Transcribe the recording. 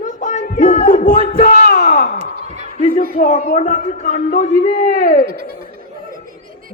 49। এই যে সর্বনাশী কাণ্ড জিরে।